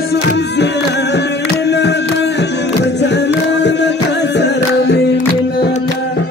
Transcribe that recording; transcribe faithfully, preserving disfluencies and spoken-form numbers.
سره مینه ده، جانان تا سره مې مینه ده.